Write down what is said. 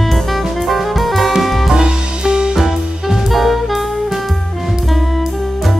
(no speech)